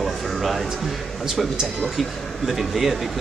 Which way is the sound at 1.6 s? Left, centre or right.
Centre.